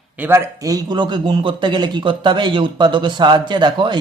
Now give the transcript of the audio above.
এবার এইগুলোকে গুণ করতে গেলে কি করতে হবে? এই যে উৎপাদকের সাহায্যে দেখো, এই।